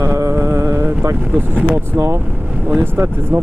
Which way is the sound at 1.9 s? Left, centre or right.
Right.